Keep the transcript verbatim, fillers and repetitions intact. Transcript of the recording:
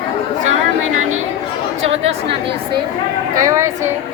શ્રાવણ મહિનાની ચૌદસના દિવસે કહેવાય છે.